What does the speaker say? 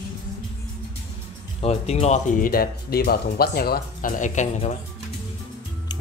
Rồi tiếng loa thì đẹp, đi vào thùng vách nha các bác. Đây là e canh này các bác.